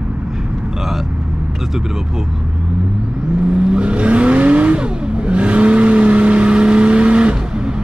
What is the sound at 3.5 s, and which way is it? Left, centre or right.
Vehicle, centre.